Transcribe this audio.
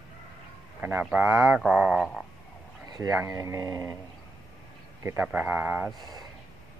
Kenapa kok siang ini kita bahas?